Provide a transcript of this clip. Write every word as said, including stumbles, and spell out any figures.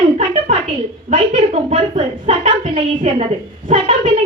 கட்டுப்பாட்டில் வைத்திருக்கும் பொறுப்பு சட்டம் பிள்ளையை சேர்ந்தது. சட்டம் பிள்ளை.